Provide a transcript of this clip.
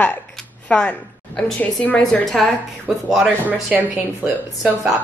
Fun. I'm chasing my Zyrtec with water from a champagne flute. It's so fabulous.